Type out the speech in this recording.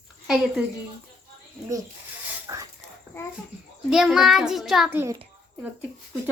हे घे तुझी. दे दे माझी चॉकलेट. ते बघ, चिक्कू.